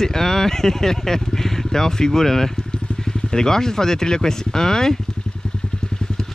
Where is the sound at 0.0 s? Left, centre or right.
Centre.